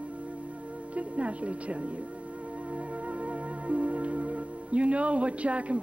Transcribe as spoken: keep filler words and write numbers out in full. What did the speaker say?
Didn't Natalie tell you? You know what Jack and